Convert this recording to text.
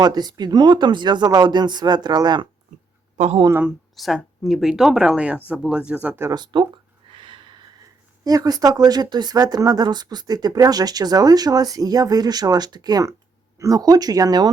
З підмотом зв'язала один светр, але погоном все ніби й добре, але я забула зв'язати росток. Якось так лежить той светр, треба розпустити. Пряжа ще залишилась, і я вирішила ж таки, ну, хочу я.